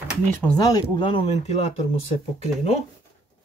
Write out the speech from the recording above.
Nismo znali, uglavnom ventilator mu se pokrenuo.